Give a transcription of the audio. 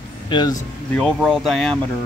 Is the overall diameter